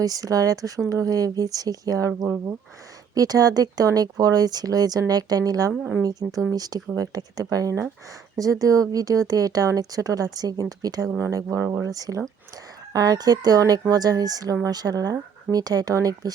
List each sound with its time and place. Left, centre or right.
0.0 s speech: right